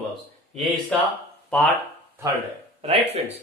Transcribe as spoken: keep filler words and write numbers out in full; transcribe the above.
ये इसका part third है, राइट फ्रेंड्स।